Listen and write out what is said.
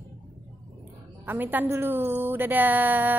Pamitan dulu, dadah.